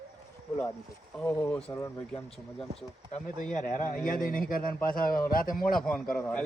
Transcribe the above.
બોલો આદિ. ઓહો સરવણભાઈ, કેમ છો? મજામાં છો? તમે તો યાર હેરાન યાદ નહીં કરતા ને પાછા રાતે મોડા ફોન કરો છો.